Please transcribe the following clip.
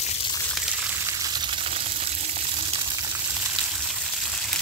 (no speech)